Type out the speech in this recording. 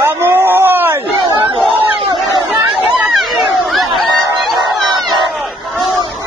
Домой!